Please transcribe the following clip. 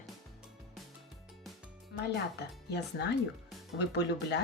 Малята, я знаю, ви полюбляєте.